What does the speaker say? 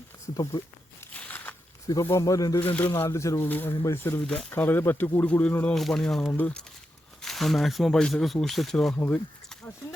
Sip up ആകുമ്പോൾ 2 2 4 ചിലവുള്ളൂ, അധികം പൈസ ചിലവില്ല. കടയിൽ പറ്റി കൂടി കൂടി വരുന്നതുകൊണ്ട് നമുക്ക് പണിയാണ്. അതുകൊണ്ട് മാക്സിമം പൈസ ഒക്കെ സൂക്ഷിച്ച് ചിലവാക്കുന്നത്.